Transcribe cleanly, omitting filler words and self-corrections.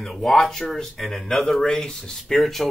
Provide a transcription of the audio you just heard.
The Watchers and another race, a spiritual